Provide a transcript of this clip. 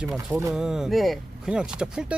지만 저는 네. 그냥 진짜 풀.